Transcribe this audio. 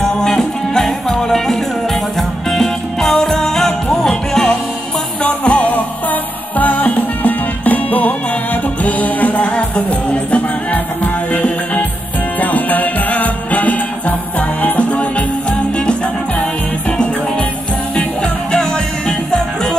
ให้เมาแล้วก็เจอแล้วก็ช้ำเมารักพูดไม่ออกมันโดนหอกตั้งตา โทรมาทุกคืนรักคนอื่นจะมาทำไม เจ้าไปรักใครช้ำใจสักรวย ช้ำใจสักรวย ช้ำใจ สักร